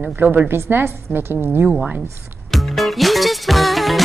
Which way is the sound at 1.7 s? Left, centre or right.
Centre.